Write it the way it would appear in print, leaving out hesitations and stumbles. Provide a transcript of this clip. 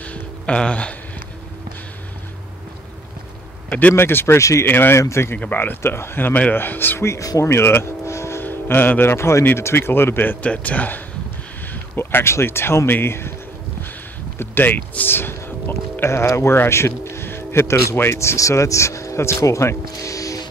I did make a spreadsheet, and I am thinking about it though. And I made a sweet formula that I'll probably need to tweak a little bit that will actually tell me the dates where I should hit those weights. So that's a cool thing.